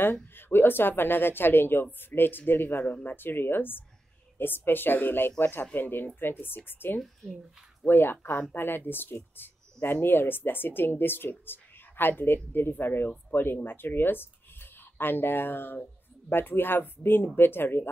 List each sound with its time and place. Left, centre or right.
0.0 s speech: left